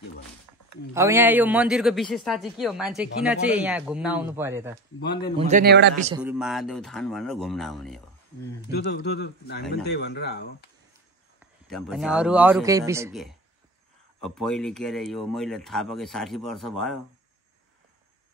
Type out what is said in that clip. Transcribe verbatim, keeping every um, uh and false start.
के भन्नु? अब यहाँ यो मन्दिरको विशेषता चाहिँ के हो? मान्छे किन चाहिँ यहाँ घुम्न आउनु पर्यो त? हुन्छ नि एउटा विशेष। सूर्य महादेव थान भनेर घुम्न आउने हो। त्यो त त्यो त हामी पनि त्यही भनेर हो। त्यहाँपछि अरू- अरू केही विशेषता के? अब पहिले के अरे यो मैले थाहा पाएकै साठी वर्ष भयो।